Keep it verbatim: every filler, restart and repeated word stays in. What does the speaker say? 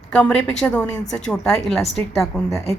कमरेपेक्षा दोन इंच छोटा इलास्टिक टाकून द्या. एक.